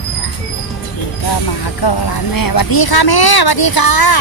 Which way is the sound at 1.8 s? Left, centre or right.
Left.